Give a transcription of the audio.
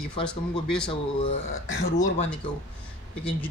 فرض که موږ base او rover باندې کوو، لیکن.